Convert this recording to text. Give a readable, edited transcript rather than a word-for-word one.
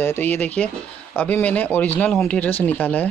तो ये देखिए, अभी मैंने original home theatre से निकाला है।